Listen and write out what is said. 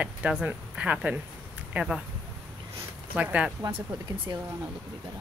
That doesn't happen ever. Like that. Once I put the concealer on, it'll look a bit better.